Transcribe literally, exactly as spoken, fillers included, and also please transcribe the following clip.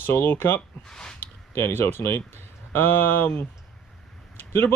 Solo cup. Danny's out tonight. Um, did a